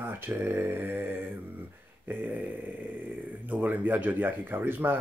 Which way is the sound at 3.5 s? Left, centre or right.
Right.